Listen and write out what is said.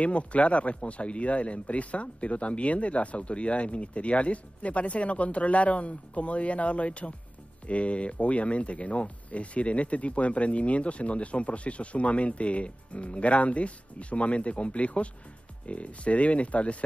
Vemos clara responsabilidad de la empresa, pero también de las autoridades ministeriales. ¿Le parece que no controlaron como debían haberlo hecho? Obviamente que no. Es decir, en este tipo de emprendimientos, en donde son procesos sumamente grandes y sumamente complejos, se deben establecer.